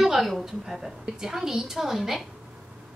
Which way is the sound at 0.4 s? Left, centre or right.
Centre.